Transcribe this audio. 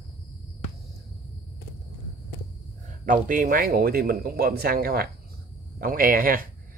Đầu tiên máy nguội thì mình cũng bơm xăng các bạn, đóng e ha.